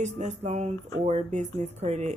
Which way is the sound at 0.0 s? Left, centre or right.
Right.